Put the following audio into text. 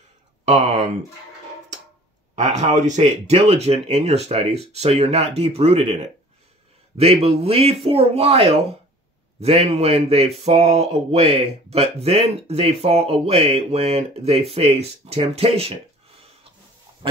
how would you say it, diligent in your studies, so you're not deep-rooted in it. They believe for a while, then when they fall away, but then they fall away when they face temptation.